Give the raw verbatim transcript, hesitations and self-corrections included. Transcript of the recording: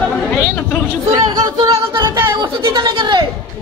চুরের ঘর চুরের ঘর তোরা ওষুধ দিতে লাগে রে।